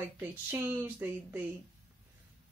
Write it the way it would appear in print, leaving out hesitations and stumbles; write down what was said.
Like they change, they.